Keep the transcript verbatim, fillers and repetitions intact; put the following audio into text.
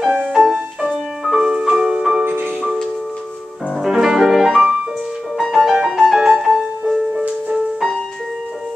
(no speech)